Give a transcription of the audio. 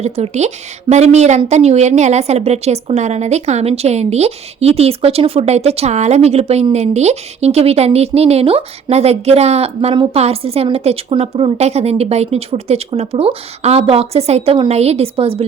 తోటి. మరి మీరంతా న్యూ ఇయర్ని ఎలా సెలబ్రేట్ చేసుకున్నారన్నది కామెంట్ చేయండి. ఈ తీసుకొచ్చిన ఫుడ్ అయితే చాలా మిగిలిపోయిందండి. ఇంక వీటన్నిటిని నేను నా దగ్గర మనము పార్సిల్స్ ఏమైనా తెచ్చుకున్నప్పుడు ఉంటాయి కదండి, బయట నుంచి ఫుడ్ తెచ్చుకున్నప్పుడు ఆ బాక్సెస్ అయితే ఉన్నాయి డిస్పోజబుల్.